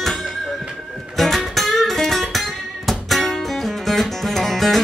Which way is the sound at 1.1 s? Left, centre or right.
Centre.